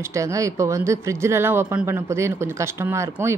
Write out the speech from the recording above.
வச்சிட்டாங்க. இப்போ வந்து ஃப்ரிட்ஜிலலாம் ஓப்பன் பண்ணும்போதே எனக்கு கொஞ்சம் கஷ்டமாக இருக்கும்.